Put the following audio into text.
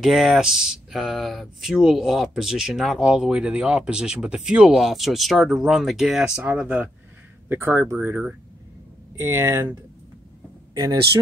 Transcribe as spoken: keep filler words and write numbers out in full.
Gas uh, fuel off position, not all the way to the off position, but the fuel off. So it started to run the gas out of the, the carburetor. And, and as soon